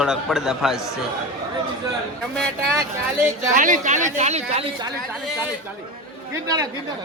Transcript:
થોડાક પડદા ફાસ છે. ટમેટા 40. 40 40 40 40 40 40 40 40. ગિરનારા ગિરનારા.